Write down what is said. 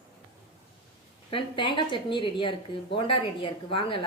Friends, தேங்காய் சட்னி ரெடியாக இருக்குது, போண்டா ரெடியாக இருக்குது. வாங்க.